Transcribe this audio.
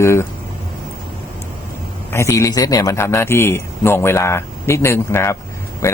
อ IC reset เนี่ยมันทำหน้าที่หน่วงเวลานิดนึงนะครับ